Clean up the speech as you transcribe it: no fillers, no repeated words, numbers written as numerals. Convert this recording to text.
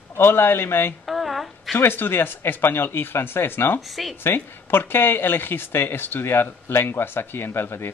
Hola, Elimay. Hola. Tú estudias español y francés, ¿no? Sí. ¿Sí? ¿Por qué elegiste estudiar lenguas aquí en Belvedere?